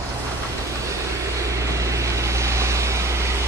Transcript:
(no speech)